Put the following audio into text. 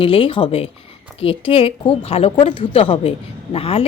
নিলেই হবে। কেটে খুব ভালো করে ধুতে হবে, নাহলে।